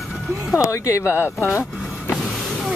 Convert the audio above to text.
Oh, he gave up, huh?